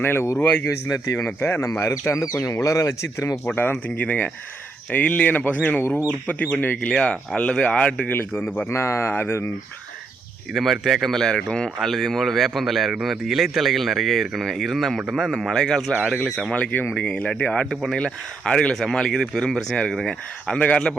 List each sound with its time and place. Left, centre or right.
0.0 s speech: left
0.9 s speech: left
1.4 s speech: left
1.8 s speech: left
3.5 s speech: left
8.5 s speech: left
10.5 s speech: centre
16.6 s speech: left